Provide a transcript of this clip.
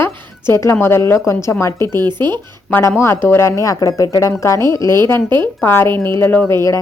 చెట్ల మొదల్లో కొంచెం మట్టి తీసి మనము ఆ తోరాన్ని అక్కడ పెట్టడం కానీ, లేదంటే పారే నీళ్ళలో వేయడం.